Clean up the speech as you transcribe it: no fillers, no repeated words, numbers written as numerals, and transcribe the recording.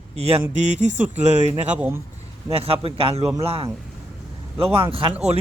อย่างดีที่สุดเลยนะครับผมนะครับเป็นการรวมร่าง ระหว่างคันโอลิ